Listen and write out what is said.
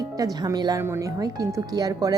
একটা ঝামেলার মনে হয়, কিন্তু কি আর করা।